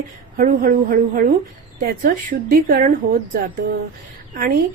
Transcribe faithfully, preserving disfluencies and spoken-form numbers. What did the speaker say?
हळूहळू हळूहळू त्याचं शुद्धीकरण होत जातं आणि.